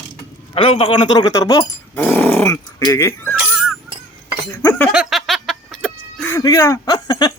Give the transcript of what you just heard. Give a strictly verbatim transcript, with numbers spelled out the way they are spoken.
Alam mo ba kung anong tunog ng turbo? Boom! Sige, sige. Sige na.